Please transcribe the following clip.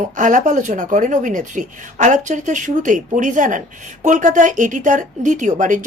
আলাপ আলোচনা করেন অভিনেত্রী। আলাপচারিতার শুরুতেই পরী জানান, কলকাতায় এটি তার দ্বিতীয়বারের।